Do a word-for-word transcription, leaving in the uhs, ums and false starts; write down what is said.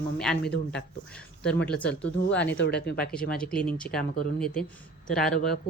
Mummy आणि मी धुवून टाकतो. तर म्हटलं चल तू धुव आणि तेवढ्यात मी बाकीची माझी क्लिनिंगची कामं करून घेते. तर आरव बघा खूप.